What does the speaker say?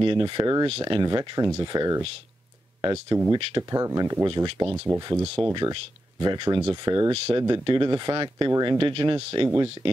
Indian Affairs and Veterans Affairs as to which department was responsible for the soldiers. Veterans Affairs said that due to the fact they were Indigenous, it was